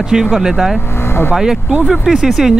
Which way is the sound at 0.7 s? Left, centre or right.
Left.